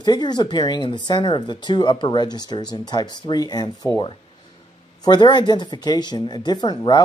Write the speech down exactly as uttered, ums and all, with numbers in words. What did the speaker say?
Figures appearing in the center of the two upper registers in types three and four. For their identification, a different route.